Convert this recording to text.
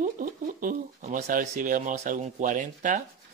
Vamos a ver si vemos algún 40.